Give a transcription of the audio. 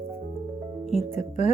І тепер